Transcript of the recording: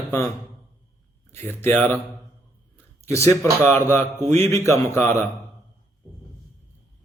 آپاں فیر تیار آ۔ کسے پرکار دا کوئی وی کم کار آ۔